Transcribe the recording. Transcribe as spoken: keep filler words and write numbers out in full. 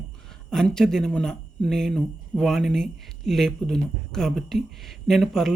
అంత్యదినమున నేను వానిని లేపుదును. కాబట్టి నేను పరలో.